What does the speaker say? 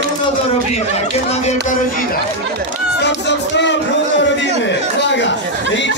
Równo to robimy, jak jedna wielka rodzina. Stop, stop, stop, równo robimy. Uwaga.